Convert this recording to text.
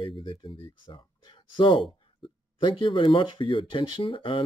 with it in the exam. So thank you very much for your attention, and